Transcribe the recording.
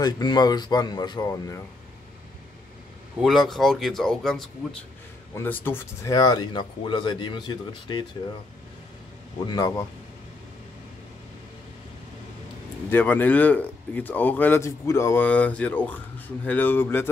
Ich bin mal gespannt, mal schauen, ja. Cola-Kraut geht's auch ganz gut. Und es duftet herrlich nach Cola, seitdem es hier drin steht, ja. Wunderbar. Der Vanille geht's auch relativ gut, aber sie hat auch schon hellere Blätter.